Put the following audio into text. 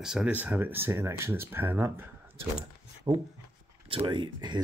So let's have it sit in action. Let's pan up to a,